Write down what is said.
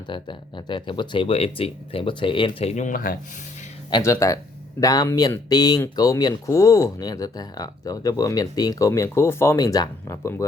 Tengx mbuo ceix mbuo eix zingh, tengx mbuo ceix en ceix nyungc la'haic. Aengx nzuonx daaih ndaam mienh ding goux mienh kuv. Mbuo mienh ding goux mienh kuv forv mengh nzaangc bun mbuo.